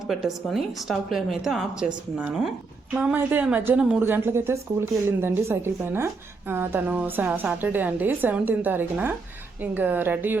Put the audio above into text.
పెట్టేసుకొని stove flame అయితే of చేసుకున్నాను. మా అమ్మ అయితే మధ్యాహ్నం 3 గంటలకైతే స్కూల్కి వెళ్ళిందండి సైకిల్ పైన. తను సాటర్డే అండి, 17 తారీఖున. ఇంకా రెడ్.